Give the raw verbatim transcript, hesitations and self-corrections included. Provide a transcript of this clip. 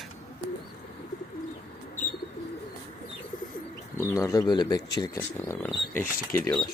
Bunlar da böyle bekçilik yapıyorlar bana. Eşlik ediyorlar.